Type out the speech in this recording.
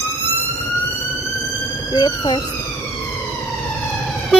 You eat first.